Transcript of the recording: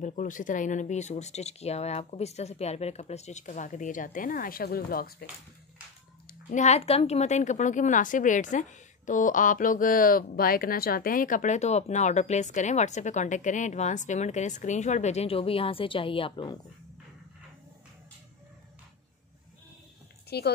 बिल्कुल उसी तरह इन्होंने भी ये सूट स्टिच किया हुआ है। आपको भी इस तरह से प्यारे प्यारे कपड़े स्टिच करवा के दिए जाते हैं ना आयशा गुल व्लॉग्स पे। नहायत कम कीमत है इन कपड़ों की, मुनासिब रेट्स हैं। तो आप लोग बाय करना चाहते हैं ये कपड़े तो अपना ऑर्डर प्लेस करें, व्हाट्सएप पे कांटेक्ट करें, एडवांस पेमेंट करें, स्क्रीनशॉट भेजें जो भी यहाँ से चाहिए आप लोगों को। ठीक हो।